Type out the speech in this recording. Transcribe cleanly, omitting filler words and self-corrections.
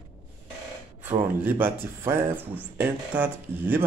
From Liberty 5, we've entered Liberty.